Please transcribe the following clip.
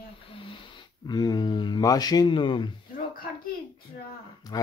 მაშინ დრო ქარდი რა.